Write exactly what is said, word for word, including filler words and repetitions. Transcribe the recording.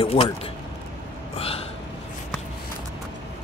It worked.